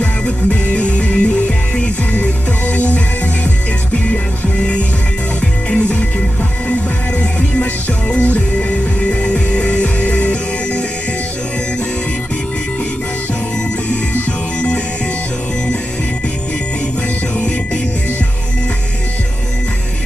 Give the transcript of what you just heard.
Ride with me, Breezy with those, it's B.I.G. And we can pop them bottles, be my shoulder. Be my shoulder, shoulder, shoulder, be my shoulder.